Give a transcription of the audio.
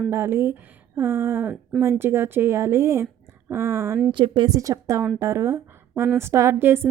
ఉండాలి, మంచిగా చేయాలి అని చెప్పేసి చెప్తూ ఉంటారు. మనం స్టార్ట్ చేసిన.